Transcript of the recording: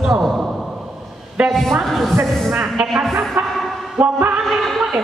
12 verse 1 to 6 na ɛkasa fa wɔbaa ne ho ne.